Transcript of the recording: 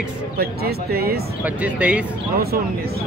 25 23 25 23 919।